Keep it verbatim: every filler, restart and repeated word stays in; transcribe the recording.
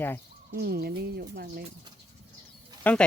ยาย อืมอันนี้เยอะมากเลย ตั้งแต่